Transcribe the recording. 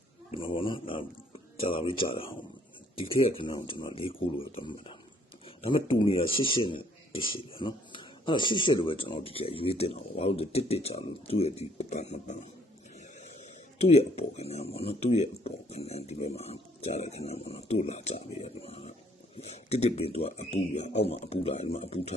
ဒီမှာပေါ့နော်ဒါကြာတာလေးကြာတယ်ဟောဒီထက်ကဏန်းကိုကျွန်တော်၄9လို့ပဲသတ်မှတ်တာ။ဒါပေမဲ့တူနေရ88နဲ့18ဗျာနော်အဲ့တော့88လို့ပဲကျွန်တော်ဒီချက်ရွေးတင်တော့ဘာလို့လဲတစ်တစ်ကြာလို့သူ့ရဲ့ဒီပတန်နှစ်ပန်းသူ့ရဲ့အပေါ်ဂဏန်းပေါ့နော်သူ့ရဲ့အပေါ်ဂဏန်းဒီဘက်မှာကြာတဲ့ဂဏန်းပေါ့နော်သူ့လာကြပြီးတော့ဒီမှာတစ်တစ်ပင်သူကအပူပြအောက်မှာအပူလာဒီမှာအပူထား။